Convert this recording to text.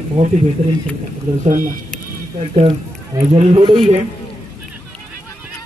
बहुत ही बेहतरीन खेल का प्रदर्शन जरूर हो रही है।